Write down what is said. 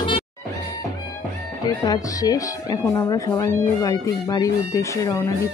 কাজ শেষ, এখন আমরা সবাই মিলে বাড়ির উদ্দেশ্যে রওনা দিচ্ছি।